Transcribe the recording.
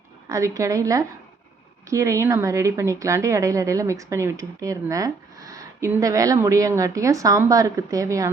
அதுக்கிடையில் கீரையும் நம்ம ரெடி பண்ணிக்கலான்ட்டு இடையில இடையில மிக்ஸ் பண்ணி விட்டுக்கிட்டே இருந்தேன். இந்த வேலை முடியங்காட்டியும் சாம்பாருக்கு தேவையான.